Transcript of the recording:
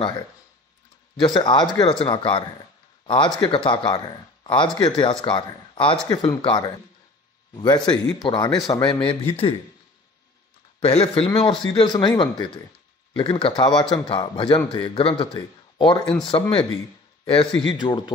है। जैसे आज के रचनाकार हैं, आज के कथाकार हैं, आज के इतिहासकार हैं, आज के फिल्मकार हैं, वैसे ही पुराने समय में भी थे। पहले फिल्में और सीरियल्स नहीं बनते थे, लेकिन कथावाचन था, भजन थे, ग्रंथ थे, और इन सब में भी ऐसी ही जोड़।